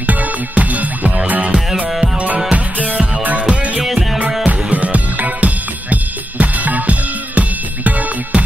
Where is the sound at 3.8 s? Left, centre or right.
Centre.